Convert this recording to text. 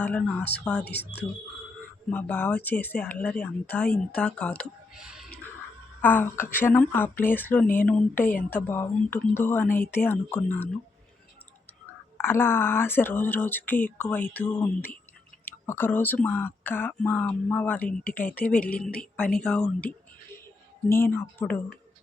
ఆస్వాదిస్తూ మా బావ చేసే అల్లరి అంతా ఇంతా కాదు. ఆ ఒక్క క్షణం ఆ ప్లేస్లో నేను ఉంటే ఎంత బాగుంటుందో అని అయితే అనుకున్నాను. అలా ఆ ఆశ రోజు రోజుకి ఎక్కువైతూ ఉంది. ఒకరోజు మా అక్క మా అమ్మ వాళ్ళ ఇంటికైతే వెళ్ళింది పనిగా ఉండి. నేను అప్పుడు.